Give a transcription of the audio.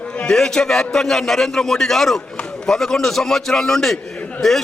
దేశవ్యాప్తంగా నరేంద్ర మోడీ గారు 11 సంవత్సరాల నుండి దేశ